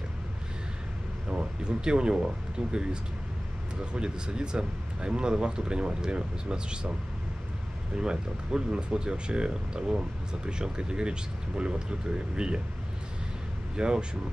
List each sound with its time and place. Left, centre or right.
1.3 s speech: right
8.0 s speech: right
13.7 s speech: right